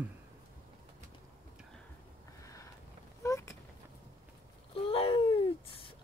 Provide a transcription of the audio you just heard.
Look, loads.